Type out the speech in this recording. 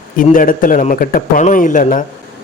இந்த இடத்துல நம்மக்கிட்ட பணம் இல்லைன்னா.